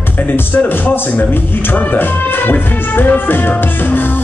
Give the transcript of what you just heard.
And instead of tossing them, he turned them with his bare fingers.